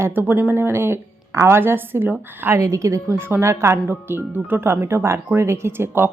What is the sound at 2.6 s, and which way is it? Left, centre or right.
Speech, right.